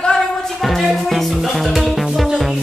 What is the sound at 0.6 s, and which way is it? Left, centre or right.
Music, centre.